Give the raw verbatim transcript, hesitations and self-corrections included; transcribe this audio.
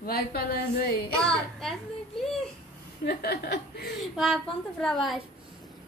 Vai falando aí. Ó, essa daqui. Vai, aponta pra baixo.